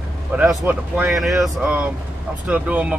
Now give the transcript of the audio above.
But that's what the plan is. I'm still doing my